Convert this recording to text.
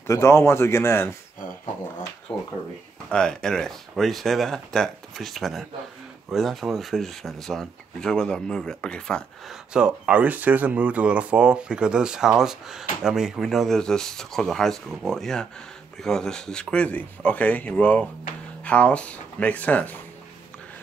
The doll wants to get in. Come on, Kirby. Alright, anyways, where you say that? That, the fidget spinner. We're not talking about the fidget spinner, son. We're talking about the movie. Okay, fine. So, are we seriously moved to Little Fall? Because this house, I mean, we know there's this close to high school. Well, yeah, because this is crazy. Okay, well, house makes sense.